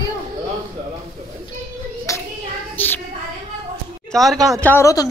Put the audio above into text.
चार कहाँ, चार हो तुम।